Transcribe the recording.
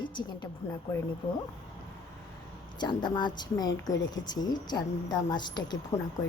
চিকেনটা ভুনা করে নিব। চান্দা মাছ ম্যারিনেট করে রেখেছি, চান্দা মাছটাকে ভুনা করে।